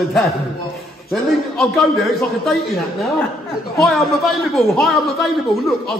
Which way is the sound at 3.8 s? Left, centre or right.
Centre.